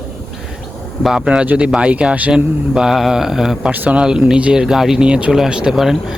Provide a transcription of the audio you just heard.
বা আপনারা যদি বাইকে আসেন বা পার্সোনাল নিজের গাড়ি নিয়ে চলে আসতে পারেন।